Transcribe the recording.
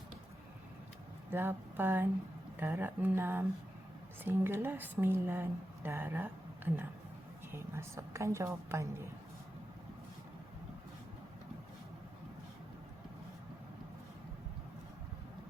8 darab 6 sehinggalah 9 darab 6. Okey, masukkan jawapan dia.